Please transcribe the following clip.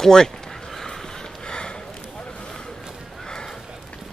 Coin.